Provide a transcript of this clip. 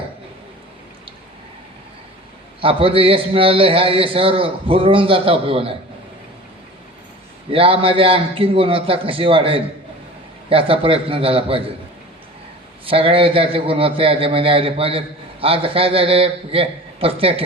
आपण जे यश मिळालं, ह्या यशावर हुरळून जाता उपयोग नाही. यामध्ये आणखीन गुणवत्ता कशी वाढेल याचा प्रयत्न झाला पाहिजे. सगळ्या विद्यार्थी गुणवत्ता यादीमध्ये आले पाहिजेत. आज काय झाले की प्रत्येक.